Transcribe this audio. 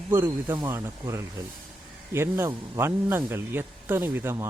ஒவ்வொரு விதமான குரல்கள், என்ன வண்ணங்கள், எத்தனை விதமான.